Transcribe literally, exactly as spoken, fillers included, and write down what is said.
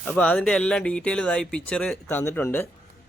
അപ്പോൾ അതിന്റെ എല്ലാം ഡീറ്റെയിൽ ഇതായി പിക്ചർ തന്നിട്ടുണ്ട്.